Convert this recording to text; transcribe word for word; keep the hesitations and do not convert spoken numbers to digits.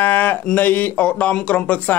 នៃឧត្តមក្រុមប្រឹក្សា។